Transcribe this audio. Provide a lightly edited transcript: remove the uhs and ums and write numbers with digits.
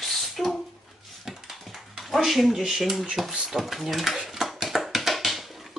W 180 stopniach.